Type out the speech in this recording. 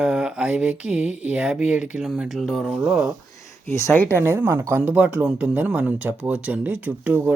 హైవేకి 57 కిలోమీటర్ల దూరంలో ఈ సైట్ అనేది మనకు అందుబాటులో ఉంటుందని మనం చెప్పవచ్చండి. చుట్టూ కూడా.